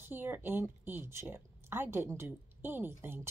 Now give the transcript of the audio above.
Here in Egypt. I didn't do anything.